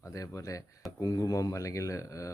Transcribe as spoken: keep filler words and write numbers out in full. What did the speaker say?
അതേപോലെ കുങ്കുമം അല്ലെങ്കിൽ.